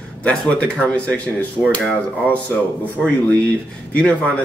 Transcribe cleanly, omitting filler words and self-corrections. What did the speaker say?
That's what the comment section is for, guys. Also, before you leave, if you didn't find